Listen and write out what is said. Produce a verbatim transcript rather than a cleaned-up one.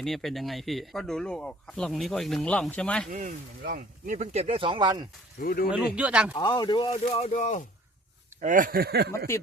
นี่เป็นยังไงพี่ ก็ดูลูกออกครับ ร่องนี้ก็อีกหนึ่งร่องใช่ไหม อืมหนึ่งร่อง นี่เพิ่งเก็บได้สองวัน ดูดู ทำไมลูกเยอะจัง เอาดูเอาดูเอาดูเอาเออ มันติด